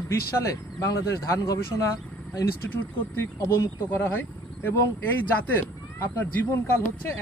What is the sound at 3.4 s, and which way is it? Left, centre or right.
Speech, left.